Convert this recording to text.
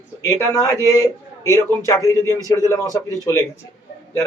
এটা না যে এরকম চাকরি যদি আমি ছেড়ে দিলাম আমার সব কিছু চলে গেছে। যারা।